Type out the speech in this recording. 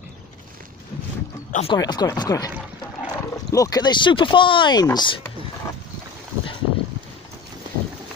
I've got it, I've got it, I've got it. Look at this, super finds!